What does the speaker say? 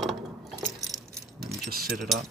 And just set it up.